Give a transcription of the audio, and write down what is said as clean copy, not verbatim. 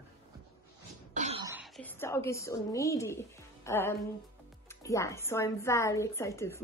This dog is so needy. Yeah, so I'm very excited for